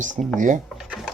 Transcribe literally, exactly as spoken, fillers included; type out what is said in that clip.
Diye.